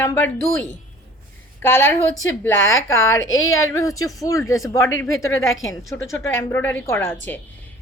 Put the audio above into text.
Number 2, colour হচ্ছে black. আর এই আসবে হচ্ছে ফুল ড্রেস। বডির ভেতরে দেখেন ছোট ছোট এমব্রয়ডারি করা আছে।